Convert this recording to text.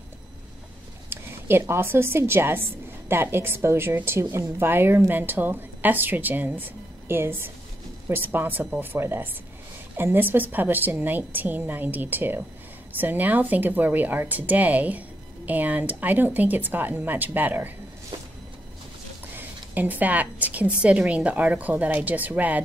It also suggests that exposure to environmental estrogens is responsible for this. And this was published in 1992. So now think of where we are today, and I don't think it's gotten much better. In fact, considering the article that I just read,